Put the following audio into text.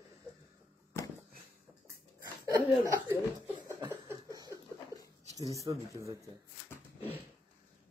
400 dike zaten.